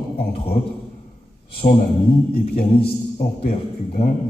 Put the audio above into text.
Entre autres, son ami et pianiste hors pair cubain